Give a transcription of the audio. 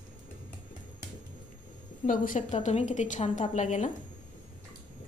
बघू शकता तुम्ही किती छान थापला गेला.